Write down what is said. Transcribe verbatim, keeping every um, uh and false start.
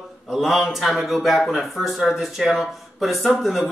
a long time ago back when I first started this channel, but it's something that we